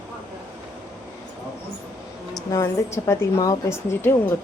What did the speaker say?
நான் வந்து சப்பாத்திக்கு மாவு பிசைஞ்சிட்டு உங்களுக்கு.